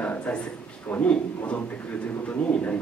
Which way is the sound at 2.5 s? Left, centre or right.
Left.